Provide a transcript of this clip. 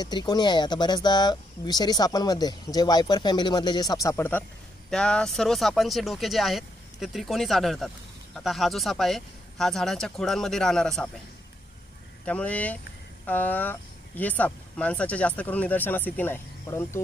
त्रिकोणी आहे. आता बऱ्याचदा विषारी सापांमध्ये जे वायपर फॅमिलीमधले जे साप सापडतात त्या सर्व सापांचे डोके जे आहेत ते त्रिकोणीच आढळतात. आता हा जो साप आहे हा झाडांच्या खोडांमध्ये राहणारा साप आहे, त्यामुळे हे साप माणसाच्या जास्त करून निदर्शनास येते नाही, परंतु.